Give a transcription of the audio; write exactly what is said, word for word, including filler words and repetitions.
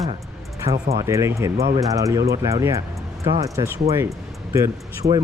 ทาง Ford เนี่ยเล็งเห็นว่าเวลาเราเลี้ยวรถแล้วเนี่ย ก็จะช่วยเตือนช่วย